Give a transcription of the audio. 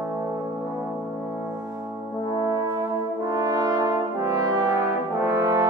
(no speech)